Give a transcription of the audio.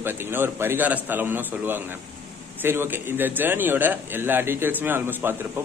பார்த்தீங்கன்னா ஒரு பரிகார ஸ்தலம்னு சொல்லுவாங்க. சரி, ஓகே, இந்த ஜேர்னியோட எல்லா டீட்டெயில்ஸுமே ஆல்மோஸ்ட் பார்த்துருப்போம்.